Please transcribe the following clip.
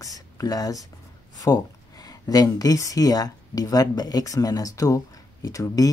Plus 4. Then this here divided by x minus 2, it will be